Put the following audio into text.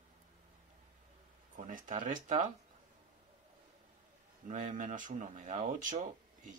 Con esta resta, 9 menos 1 me da 8 y